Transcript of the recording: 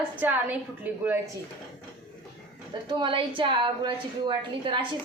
चहा नाही फुटली गुळाची. तर तुम्हालाही चहा गुळाची पिऊ वाटली तर अशीच.